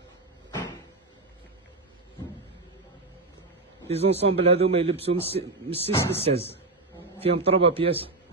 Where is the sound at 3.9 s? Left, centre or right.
Right.